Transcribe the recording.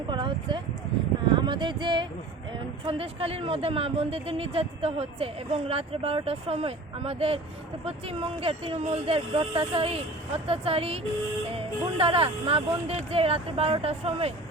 করা হচ্ছে। আমাদের যে সন্দেশখালীর মধ্যে মা বোনদের নির্যাতিত হচ্ছে এবং রাত্রে 12টার সময় আমাদের পশ্চিমবঙ্গের তৃণমূলদের অত্যাচারী গুন্ডারা মা বোনদের যে রাত্রে 12টার সময়।